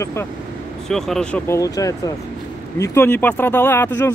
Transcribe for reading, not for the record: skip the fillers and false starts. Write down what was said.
Жоқ па? Все хорошо получается. Никто не пострадал, аты жөніңіз?